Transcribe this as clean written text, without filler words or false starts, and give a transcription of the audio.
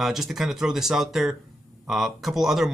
Just to kind of throw this out there, a couple other